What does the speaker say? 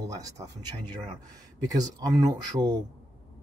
All that stuff and change it around, because I'm not sure.